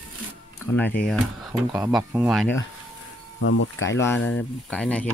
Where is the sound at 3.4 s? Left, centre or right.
Left.